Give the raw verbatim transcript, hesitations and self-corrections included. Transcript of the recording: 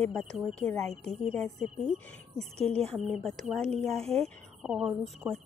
बथुए के रायते की रेसिपी। इसके लिए हमने बथुआ लिया है और उसको।